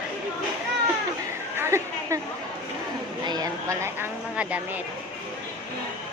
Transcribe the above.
Ayan pala ang mga damit.